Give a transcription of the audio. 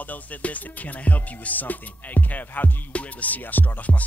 Those that listen. Can I help you with something? Hey Kev, how do you rip? Let's see, I start off by